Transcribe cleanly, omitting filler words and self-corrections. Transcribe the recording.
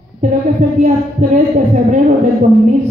Creo que fue el día 3 de febrero del 2000.